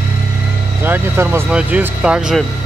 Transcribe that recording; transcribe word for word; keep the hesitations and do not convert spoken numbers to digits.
Задний тормозной диск также.